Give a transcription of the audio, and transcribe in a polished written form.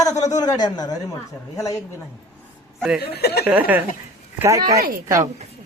आता तुला दोन गाड्या आणणार रिमोटच्या, ह्याला एक बी नाही. अरे काय काय थांब.